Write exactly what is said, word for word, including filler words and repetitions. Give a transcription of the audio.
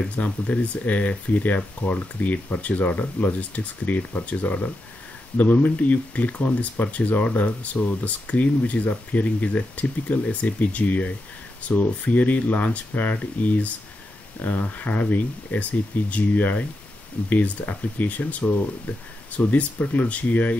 Example, there is a Fiori app called create purchase order, logistics create purchase order. The moment you click on this purchase order, so the screen which is appearing is a typical S A P G U I. So Fiori Launchpad is uh, having S A P G U I based application. So, so this particular G U I